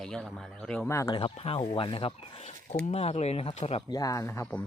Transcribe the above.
ยอดออกมาแล้วเร็วมากเลยครับ5-6 วันนะครับ คุ้มมากเลยนะครับสำหรับหญ้านะครับผม